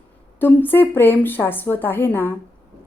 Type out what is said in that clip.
तुमचे प्रेम शाश्वत आहे ना?